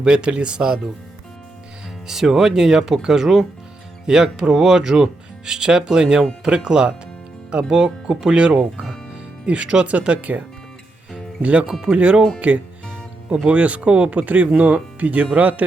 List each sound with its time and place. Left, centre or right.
0.0 s speech: right
2.0 s speech: centre; by 10.4 s right
11.4 s speech: right
11.7 s speech: right